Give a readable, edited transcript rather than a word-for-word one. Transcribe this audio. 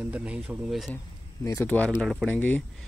अंदर नहीं छोड़ूंगा इसे, नहीं तो दोबारा लड़ पड़ेंगे।